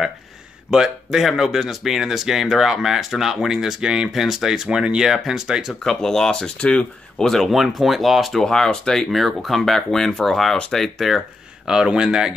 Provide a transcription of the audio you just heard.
But they have no business being in this game. They're outmatched. They're not winning this game. Penn State's winning. Yeah, Penn State took a couple of losses too. What was it, a 1-point loss to Ohio State? Miracle comeback win for Ohio State there to win that